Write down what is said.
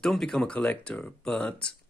Don't become a collector, but